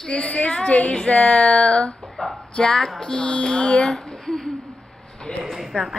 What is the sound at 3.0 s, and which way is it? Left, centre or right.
Music, left.